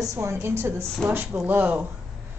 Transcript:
This one into the slush below.